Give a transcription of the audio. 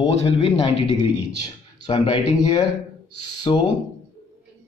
Both will be 90 degree each. So I'm writing here, so